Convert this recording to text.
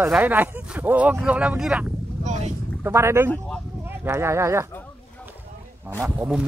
ไหนไหนโอ้เกือบแล้วเมื่อกี้น่ะ ตะบัดไอ้ดิ้ง อย่า มาขอมุม